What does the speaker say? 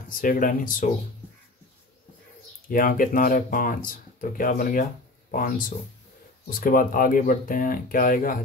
सैकड़ा नहीं 100। यहाँ कितना आ रहा है 5, तो क्या बन गया 500। उसके बाद आगे बढ़ते हैं, क्या आएगा?